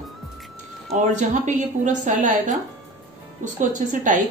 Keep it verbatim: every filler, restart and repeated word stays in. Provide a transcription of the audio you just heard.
और जहाँ पे ये पूरा सल आएगा उसको अच्छे से टाई।